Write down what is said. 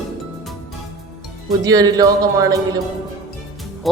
പുതിയൊരു ലോകമാണെങ്കിലും.